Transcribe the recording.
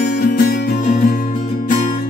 (no speech)